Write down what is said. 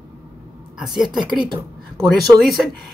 Así está escrito. Por eso dicen,